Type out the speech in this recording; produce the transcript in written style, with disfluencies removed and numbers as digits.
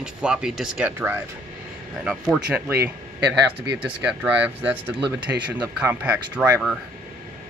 Floppy diskette drive. And unfortunately, it has to be a diskette drive. That's the limitation of Compaq's driver.